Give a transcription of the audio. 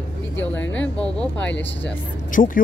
Videolarını bol bol paylaşacağız. Çok.